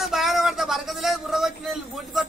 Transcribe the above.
బాగా పడతా బరకది లేదు, బుర్ర కొట్టిన బుడ్డి.